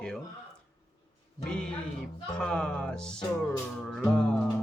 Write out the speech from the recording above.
미, 파, 솔, 라.